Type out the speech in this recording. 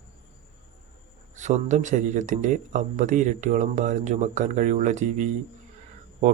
സ്വന്തം ശരീരത്തിൻ്റെ 50 ഇരട്ടിയോളം ഭാരം ചുമക്കാൻ കഴിവുള്ള ജീവി?